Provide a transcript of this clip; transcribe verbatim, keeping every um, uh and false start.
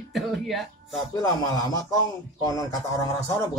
Gitu ya. Tapi lama-lama kong konon kata orang-orang sono bukan.